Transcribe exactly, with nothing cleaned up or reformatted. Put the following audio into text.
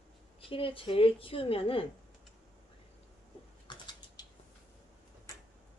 키를 제일 키우면은.